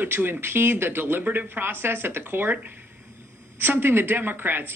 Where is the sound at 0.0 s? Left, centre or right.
Right.